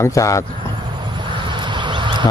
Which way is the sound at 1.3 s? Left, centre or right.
Centre.